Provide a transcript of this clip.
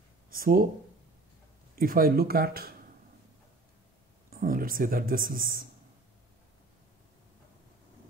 So if I look at, let's say that this is